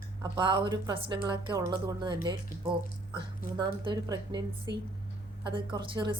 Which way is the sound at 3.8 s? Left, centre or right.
Centre.